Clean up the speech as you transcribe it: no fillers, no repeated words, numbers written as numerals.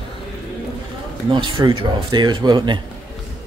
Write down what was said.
A nice through draft here as well, isn't there?